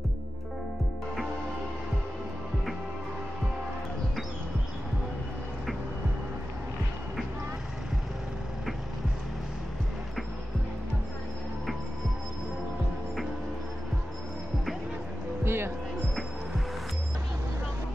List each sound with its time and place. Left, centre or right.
15.4 s music: right